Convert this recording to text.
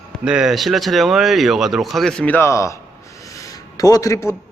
네, 실내 촬영을 이어가도록 하겠습니다. 도어 트립.